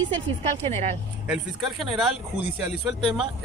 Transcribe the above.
Dice el fiscal general? El fiscal general judicializó el tema.